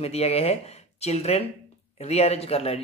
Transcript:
में दिया गया है चिल्ड्रेन, रीअरेंज करना है।